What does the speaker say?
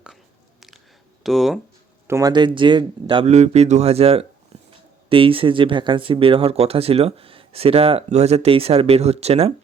তো তোমাদের যে WP 2023-এ যে ভ্যাকান্সি বের হওয়ার কথা ছিল, সেটা 2023-এ আর বের হচ্ছে না।